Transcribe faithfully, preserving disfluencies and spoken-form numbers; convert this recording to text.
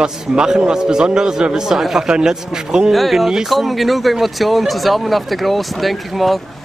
Was machen, was Besonderes, oder willst du einfach deinen letzten Sprung genießen? ja, ja, Da kommen genug Emotionen zusammen auf der Großen, denke ich mal.